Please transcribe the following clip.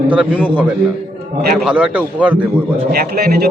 তারা বিমুখ হবেন না। আমরা ভালো একটা উপহার দেবো এবছর। এক লাইনে।